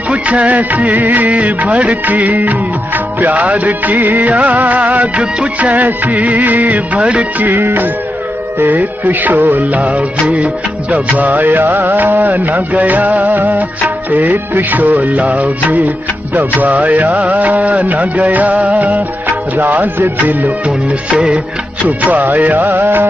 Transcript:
कुछ ऐसी भड़की, प्यार की आग कुछ ऐसी भड़की, एक शोला भी दबाया न गया, एक शोला भी दबाया न गया, राज दिल उनसे छुपाया।